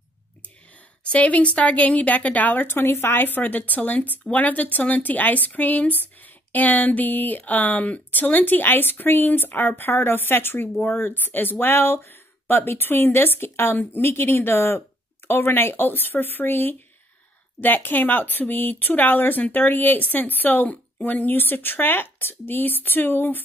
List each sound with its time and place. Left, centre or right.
1.1 s a woman's voice: left